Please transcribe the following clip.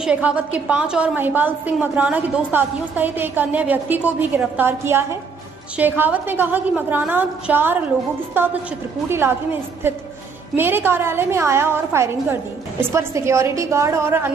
शेखावत के 5 और महिपाल सिंह मकराना के 2 साथियों सहित एक अन्य व्यक्ति को भी गिरफ्तार किया है। शेखावत ने कहा कि मकराना 4 लोगों के साथ चित्रकूट इलाके में स्थित मेरे कार्यालय में आया और फायरिंग कर दी। इस पर सिक्योरिटी गार्ड और अन्य